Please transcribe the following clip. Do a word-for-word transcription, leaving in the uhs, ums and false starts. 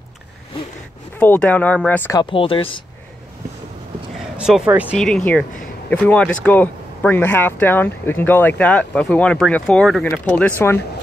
Fold down armrest, cup holders. So for our seating here, if we wanna just go bring the half down, we can go like that. But if we wanna bring it forward, we're gonna pull this one.